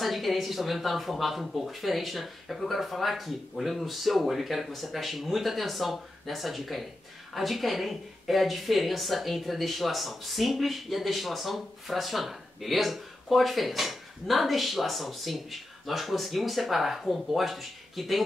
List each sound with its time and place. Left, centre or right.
0.0 s speech: centre